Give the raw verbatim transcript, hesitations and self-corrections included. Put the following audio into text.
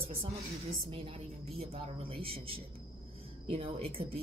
For some of you, this may not even be about a relationship. You know, it could be.